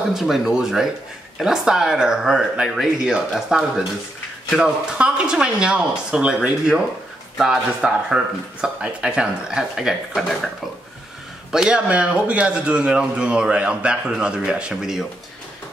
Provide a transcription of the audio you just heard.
Talking to my nose, right? And I started to hurt, like right here. I started to just, because I was talking to my nose, so like right here, I just started hurting. So I gotta cut that crap out. But yeah, man, I hope you guys are doing good. I'm doing all right. I'm back with another reaction video.